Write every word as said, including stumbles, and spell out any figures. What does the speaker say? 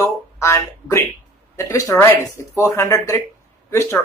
And green. The Twister Red is with four hundred grit, Twister